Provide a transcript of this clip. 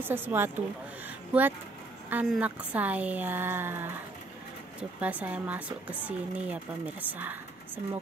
Sesuatu buat anak saya. Coba saya masuk ke sini ya pemirsa. Semoga.